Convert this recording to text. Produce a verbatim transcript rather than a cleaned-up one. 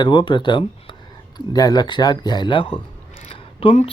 सर्वप्रथम लक्षात घ्यायला हवं. तुम.